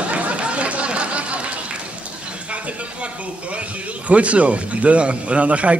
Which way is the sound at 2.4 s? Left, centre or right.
Right.